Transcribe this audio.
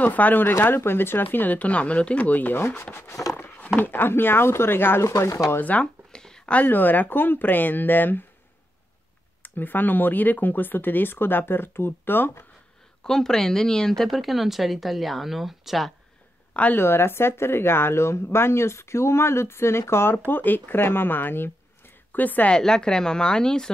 Fare un regalo, poi invece alla fine ho detto no, me lo tengo io. Mi autoregalo qualcosa. Allora, comprende, mi fanno morire con questo tedesco dappertutto. Comprende niente perché non c'è l'italiano. Cioè, allora, set regalo, bagno schiuma, lozione corpo e crema mani. Questa è la crema mani.